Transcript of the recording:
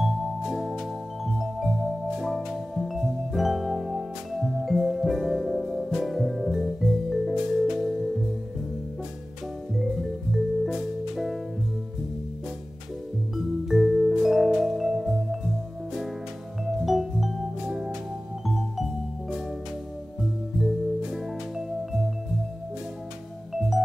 (no speech)